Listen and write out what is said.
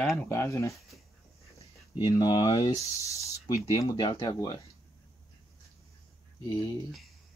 No caso, né? E nós cuidemos dela até agora. E.